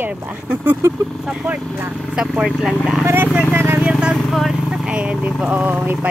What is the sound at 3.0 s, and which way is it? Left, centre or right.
Speech, right.